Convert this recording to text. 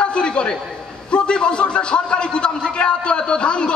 চুরি করে? প্রতি বছর যে সরকারি গুদাম থেকে এত এত ধান।